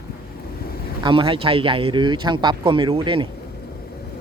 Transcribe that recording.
เอามาให้ชัยใหญ่หรือช่างปั๊บก็ไม่รู้ด้วยนี่